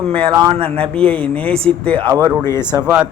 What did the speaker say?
மேலான நபியை நேசித்து அவருடைய.